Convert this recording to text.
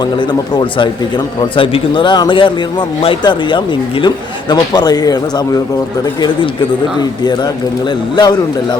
നമ്മൾ പ്രോത്സാഹിപ്പിക്കണം. പ്രോത്സാഹിപ്പിക്കുന്നവരാണ് കേരളീയർ, നന്നായിട്ട് അറിയാം. എങ്കിലും നമ്മൾ പറയുകയാണ്, സാമൂഹിക പ്രവർത്തകരൊക്കെയാണ് നിൽക്കുന്നത്, PTA അംഗങ്ങളെല്ലാവരും ഉണ്ട്. എല്ലാവരും.